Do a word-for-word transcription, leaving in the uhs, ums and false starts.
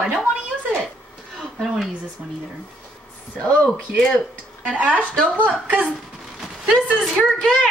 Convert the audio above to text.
I don't want to use it. I don't want to use this one either. So cute. And Ash, don't look, because this is your gift.